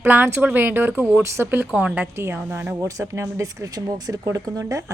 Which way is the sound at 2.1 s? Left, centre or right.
Right.